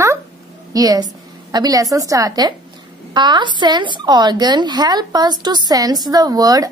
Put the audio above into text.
Yes, अभी lesson start है। Our sense organ help us to sense the world.